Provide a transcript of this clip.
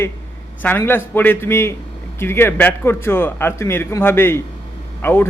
Sunglass পরে তুমি cricket bat করছো আর তুমি এরকমভাবেই আউট।